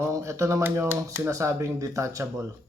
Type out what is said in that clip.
Ito naman yung sinasabing detachable.